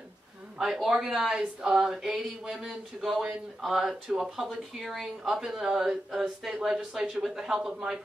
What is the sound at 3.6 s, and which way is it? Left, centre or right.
A woman's voice, centre.